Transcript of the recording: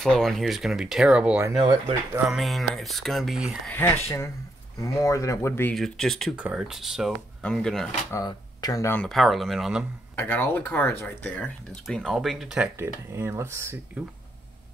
Flow on here is going to be terrible, I know it, but I mean, it's going to be hashing more than it would be with just two cards, so I'm going to turn down the power limit on them. I got all the cards right there. It's all being detected, and let's see. Ooh.